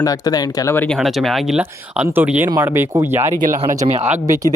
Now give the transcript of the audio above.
ಆಗ್ತದೆ. ಆ್ಯಂಡ್ ಕೆಲವರಿಗೆ ಹಣ ಜಮೆ ಆಗಿಲ್ಲ, ಅಂಥವ್ರು ಏನು ಮಾಡಬೇಕು, ಯಾರಿಗೆಲ್ಲ ಹಣ ಜಮೆ ಆಗಬೇಕಿದೆ.